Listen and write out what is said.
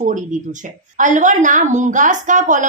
છોડી દીધું છે. અલવરના મુંગાસકા.